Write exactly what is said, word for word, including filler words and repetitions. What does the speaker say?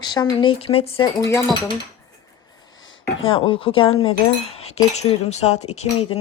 Akşam ne hikmetse uyuyamadım. Ya uyku gelmedi. Geç uyudum, saat iki miydi?